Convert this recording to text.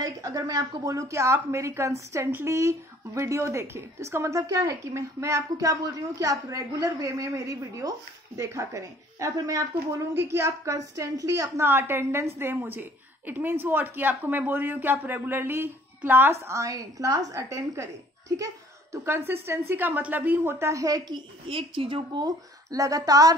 अगर मैं आपको बोलूँ कि आप मेरी कंस्टेंटली वीडियो देखें, तो इसका मतलब क्या है कि मैं आपको क्या बोल रही हूँ कि आप रेगुलर वे में मेरी वीडियो देखा करें। या फिर मैं आपको बोलूँगी कि आप कंस्टेंटली अपना अटेंडेंस दें मुझे। It means what कि आपको मैं बोल रही हूँ कि आप रेगुलरली क्लास आएँ, क्लास अटेंड करें, ठीक है। तो कंसिस्टेंसी का मतलब ही होता है कि एक चीज़ों को लगातार।